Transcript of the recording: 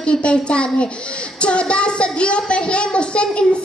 की पहचान है। 14 सदियों पहले मुहसिन।